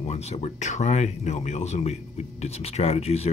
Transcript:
Ones that were trinomials, and we did some strategies there.